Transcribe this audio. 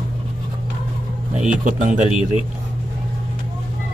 Naikot ng daliri.